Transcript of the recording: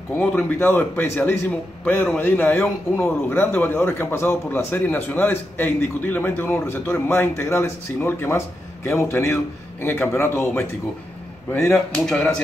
Con otro invitado especialísimo, Pedro Medina Ayón, uno de los grandes bateadores que han pasado por las series nacionales e indiscutiblemente uno de los receptores más integrales, si no el que más, que hemos tenido en el campeonato doméstico. Medina, muchas gracias.